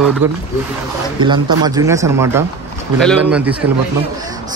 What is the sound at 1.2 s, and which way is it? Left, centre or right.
Speech, centre.